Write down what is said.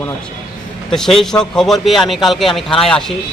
মনে হচ্ছে। তো সেই সব খবর পেয়ে আমি কালকে থানায় আসি।